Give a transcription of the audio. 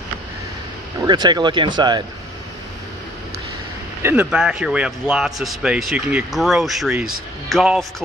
And we're gonna take a look inside. In the back here, we have lots of space. You can get groceries, golf clubs.